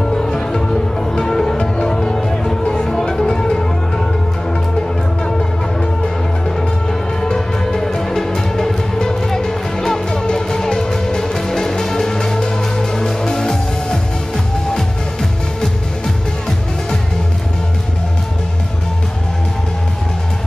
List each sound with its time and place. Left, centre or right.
0.0 s music: centre
6.0 s music: centre